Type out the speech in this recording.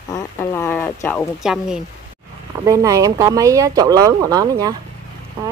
Đó, đây là chậu 100.000. Ở bên này em có mấy chậu lớn của nó này nha. Đấy.